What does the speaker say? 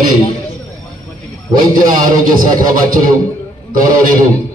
వైద్య ఆరోగ్య శాఖ మంత్రులు గౌరవనీయులు.